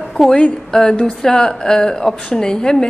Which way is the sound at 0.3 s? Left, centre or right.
Centre.